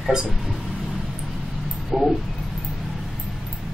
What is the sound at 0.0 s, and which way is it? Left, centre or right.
Speech, centre.